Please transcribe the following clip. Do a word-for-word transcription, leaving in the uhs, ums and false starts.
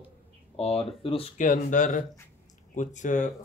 और फिर उसके अंदर कुछ।